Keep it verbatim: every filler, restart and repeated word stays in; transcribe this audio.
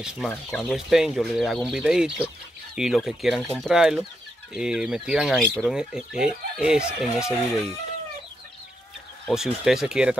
Más. Cuando estén, yo les hago un videíto y lo que quieran comprarlo, eh, me tiran ahí, pero en, eh, es en ese videíto. O si usted se quiere.